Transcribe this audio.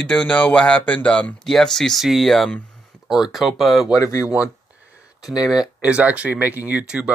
You do know what happened. The FCC, or COPPA, whatever you want to name it, is actually making YouTube